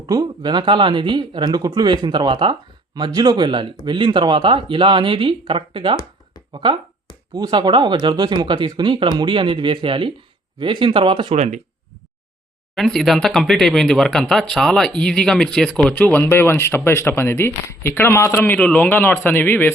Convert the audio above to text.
వెనకాల అనేది 2 కుట్లు వేసిన తర్వాత మధ్యలోకి వెళ్ళాలి. వెళ్ళిన తర్వాత ఇలా అనేది కరెక్ట్గా ఒక పూస కూడా ఒక జర్దోసి ముక్క తీసుకుని ఇక్కడ ముడి అనేది వేసేయాలి. వేసిన తర్వాత చూడండి ఫ్రెండ్స్, ఇదంతా కంప్లీట్ అయిపోయింది వర్క్ అంతా. చాలా ఈజీగా మీరు చేసుకోవచ్చు, 1 by 1 step by step అనేది. ఇక్కడ మాత్రం మీరు లోంగా నాట్స్ అనేవి.